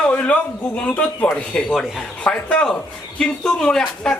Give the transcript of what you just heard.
ওই লোক গুগুনটোত পড়ে। পড়ে, হ্যাঁ। হয়তো, কিন্তু মোর একটা।